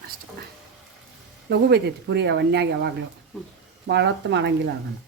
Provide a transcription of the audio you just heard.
ಅಷ್ಟೆ. ಲಘು ಬೈತೈತಿ ಪುರಿ ಅವನ್ಯಾಗ ಯಾವಾಗಲೂ, ಭಾಳ ಹೊತ್ತು ಮಾಡಂಗಿಲ್ಲ ಅದನ್ನು.